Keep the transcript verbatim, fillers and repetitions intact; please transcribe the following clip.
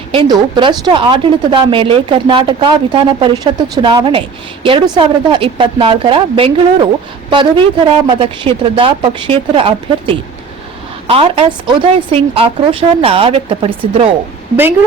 ಎಂದು ಭ್ರಷ್ಟ ಆಡಳಿತದ ಮೇಲೆ ಕರ್ನಾಟಕ ವಿಧಾನ ಪರಿಷತ್ ಚುನಾವಣೆ ಎರಡು ಸಾವಿರದ ಇಪ್ಪತ್ನಾಲ್ಕರ ಬೆಂಗಳೂರು ಪದವೀಧರ ಮತಕ್ಷೇತ್ರದ ಪಕ್ಷೇತರ ಅಭ್ಯರ್ಥಿ ಆರ್ಎಸ್ ಉದಯ್ ಸಿಂಗ್ ಆಕ್ರೋಶವನ್ನ ವ್ಯಕ್ತಪಡಿಸಿದರು. ಬೆಂಗಳೂರು.